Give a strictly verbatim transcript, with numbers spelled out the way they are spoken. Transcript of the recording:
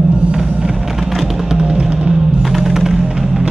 (no speech)